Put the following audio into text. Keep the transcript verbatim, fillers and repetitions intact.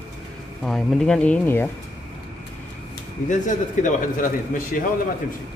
Oh, mendingan ini ya. إذا زادت كذا واحد وثلاثين تمشيها ولا ما تمشي؟